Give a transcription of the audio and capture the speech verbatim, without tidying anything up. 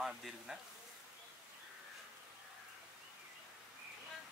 எப்படி இருக்குன்னு.